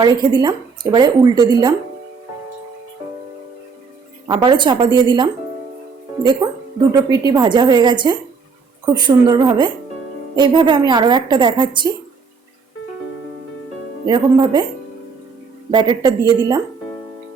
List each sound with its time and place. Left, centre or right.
0.0 s speech: centre
4.3 s a woman's voice: centre
6.4 s a woman's voice: centre
14.1 s speech: centre
15.7 s a woman's voice: centre